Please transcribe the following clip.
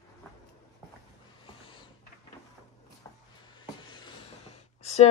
So